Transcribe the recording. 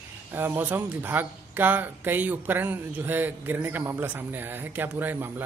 मौसम विभाग का कई उपकरण जो है गिरने का मामला सामने आया है, क्या पूरा ये मामला?